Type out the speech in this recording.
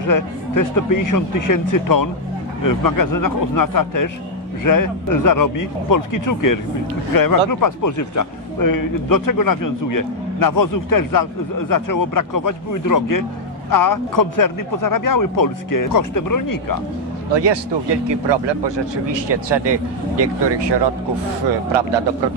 Że te 150 tysięcy ton w magazynach oznacza też, że zarobi polski cukier, Krajowa Grupa Spożywcza. Do czego nawiązuje? Nawozów też zaczęło brakować, były drogie, a koncerny pozarabiały polskie kosztem rolnika. No jest tu wielki problem, bo rzeczywiście ceny niektórych środków, prawda, do